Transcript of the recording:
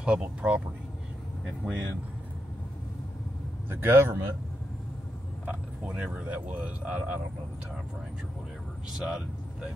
Public property. And when the government, whenever that was, I don't know the time frames or whatever, decided they